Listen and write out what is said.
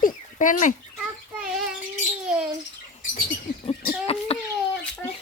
പെണ്ണെ.